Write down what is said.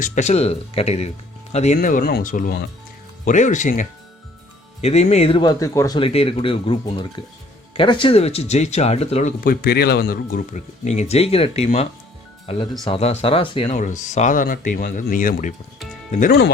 Special category இருக்குது. அது என்ன வரும்னு அவங்க சொல்லுவாங்க. ஒரே ஒரு விஷயங்க, எதையுமே எதிர்பார்த்து குறை சொல்லிகிட்டே இருக்கக்கூடிய ஒரு குரூப் ஒன்று இருக்குது. கிடைச்சதை வச்சு ஜெயிச்சு அடுத்த லெவலுக்கு போய் பெரிய அளவு வந்த ஒரு குரூப் இருக்குது. நீங்கள் ஜெயிக்கிற டீமாக அல்லது சராசரியான ஒரு சாதாரண டீமாங்கிறது நீங்கள் தான் முடிவு பண்ணணும். இந்த நிறுவனம்.